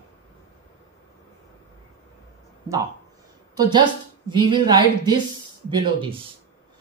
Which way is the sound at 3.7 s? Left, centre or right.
Centre.